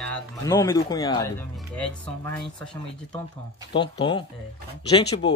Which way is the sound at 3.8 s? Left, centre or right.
Centre.